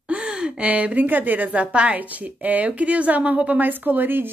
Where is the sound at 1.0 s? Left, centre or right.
Right.